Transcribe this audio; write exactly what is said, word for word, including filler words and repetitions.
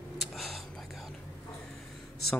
Oh my god. Some